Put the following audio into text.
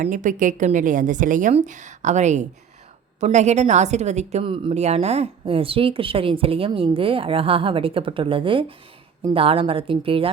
மன்னிப்பு கேட்கும் நிலை அந்த சிலையும், அவரை புன்னகையுடன் ஆசீர்வதிக்கும் முடியான ஸ்ரீகிருஷ்ணரின் சிலையும் இங்கு அழகாக வடிக்கப்பட்டுள்ளது. இந்த ஆலமரத்தின் கீழ்தான்.